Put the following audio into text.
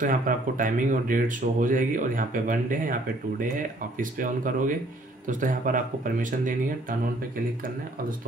तो यहाँ पर आपको टाइमिंग और डेट शो हो जाएगी और यहाँ पे 1 डे है, यहाँ पे 2 डे है। आप इस पे ऑन करोगे दोस्तों यहाँ पर आपको परमिशन देनी है, टर्न ऑन पे क्लिक करना है और दोस्तों।